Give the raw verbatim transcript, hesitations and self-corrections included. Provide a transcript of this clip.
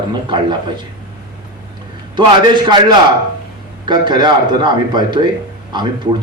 काढला पाहिजे. तो आदेश काढला का खऱ्या अर्थानं आम्ही पाहतोय आम्ही पुढच्या.